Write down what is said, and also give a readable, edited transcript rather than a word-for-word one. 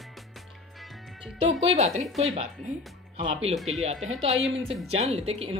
तो कोई बात नहीं, कोई बात नहीं, हम आप ही लोग के लिए आते हैं। तो आइए हम इनसे जान लेते हैं कि।